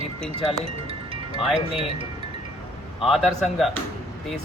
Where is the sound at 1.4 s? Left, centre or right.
Centre.